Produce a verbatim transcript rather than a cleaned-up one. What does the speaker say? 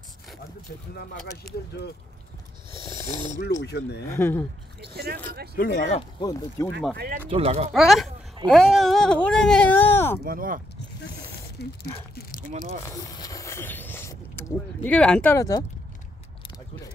완전 베트남 아가씨들 저 몽글로 오셨네. 베트남 아가씨. 절로 나가. 그건 너 지우지 마. 절로 나가. 어? 어, 오래매요. 그만 와. 그만 와. 이게 왜 안 떨어져? 아, 그래.